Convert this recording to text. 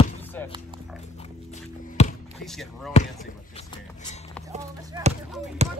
He's getting real antsy with this game.